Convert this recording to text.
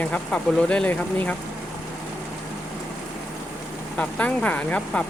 ครับ ปรับบนรถได้เลยครับนี่ครับ ปรับตั้งผ่านครับ ปรับ